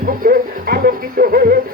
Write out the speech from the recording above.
বুকে আলোকিত হয়ে।